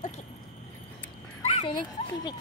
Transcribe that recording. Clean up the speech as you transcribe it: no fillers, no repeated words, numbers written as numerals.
Okay. So let's keep it.